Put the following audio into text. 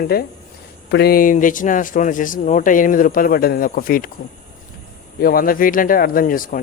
అంటే ఇప్పుడు నేను తెచ్చిన స్టోన్ వచ్చేసి 108 రూపాయలు పడ్డది ఒక ఫీట్కు. ఇక 100 ఫీట్లు అంటే అర్థం చేసుకోండి.